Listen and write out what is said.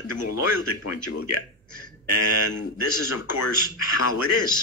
The more loyalty points you will get. And this is, of course, how it is.